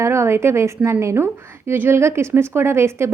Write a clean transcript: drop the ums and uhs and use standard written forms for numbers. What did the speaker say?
అవైతే వేస్తున్నాను నేను. యూజువల్గా కిస్మిస్ కూడా వేస్తే.